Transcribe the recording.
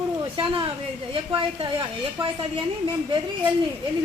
చాలా ఎక్కువ అవుతుంది అని మేము బెదిరి వెళ్ళి.